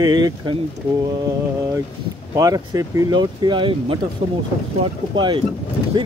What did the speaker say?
देखन को आए। पार्क से फिर लौट के आए, मटर समोसा स्वाद को पाए। फिर।